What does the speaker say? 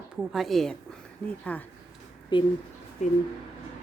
ภูผาแอกนี่ค่ะ เป็น